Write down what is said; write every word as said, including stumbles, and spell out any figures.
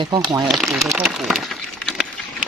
พ่อหอยเอาปูไปพ่อปู